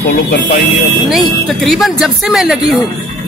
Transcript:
Follow कर पाएंगे? नहीं, तकरीबन जब से मैं लगी हूँ।